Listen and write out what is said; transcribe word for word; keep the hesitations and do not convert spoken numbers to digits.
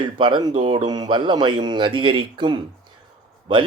பறந்தோடும் வல்லமையும் அதிகரிக்கும். வலி.